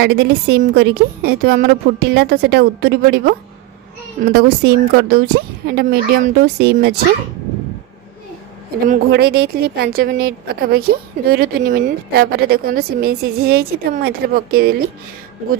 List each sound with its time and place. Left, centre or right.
0.0 s speech: right
8.8 s speech: right